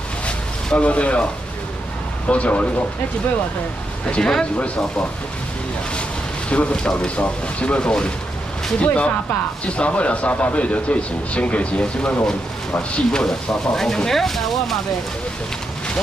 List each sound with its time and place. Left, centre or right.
0.7 s a man's voice: left
2.2 s a man's voice: left
4.2 s speech: centre
6.5 s a man's voice: left; by 14.8 s centre